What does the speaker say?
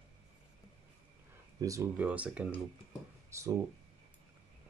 This will be our second loop. So.